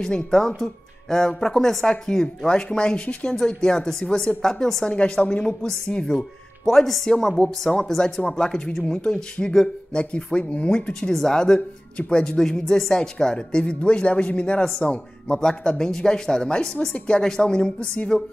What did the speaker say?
Nem tanto. Para começar aqui, eu acho que uma RX 580, se você está pensando em gastar o mínimo possível, pode ser uma boa opção, apesar de ser uma placa de vídeo muito antiga, né, que foi muito utilizada, tipo, é de 2017, cara. Teve duas levas de mineração, uma placa que tá bem desgastada. Mas se você quer gastar o mínimo possível,